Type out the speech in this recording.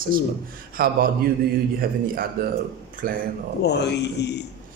Assessment. How about you? Do you have any other plan or? Well,